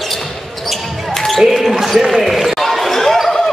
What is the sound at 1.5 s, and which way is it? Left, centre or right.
Basketball bounce, centre.